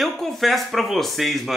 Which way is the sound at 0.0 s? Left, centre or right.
Centre.